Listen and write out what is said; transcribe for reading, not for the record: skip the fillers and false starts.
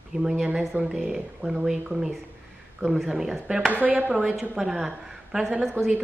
Y mañana es cuando voy a ir con mis amigas. Pero pues hoy aprovecho para hacer las cositas.